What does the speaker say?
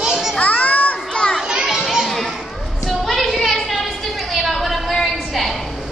All done. So what did you guys notice differently about what I'm wearing today?